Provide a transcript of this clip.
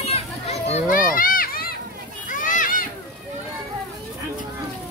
Iya.